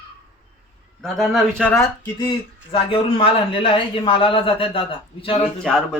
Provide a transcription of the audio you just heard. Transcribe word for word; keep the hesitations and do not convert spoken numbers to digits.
दादांना विचारा किती जागेवरून माल आणलेला आहे. हे मालाला जातात दादा, विचारा तुम्ही. ये चार.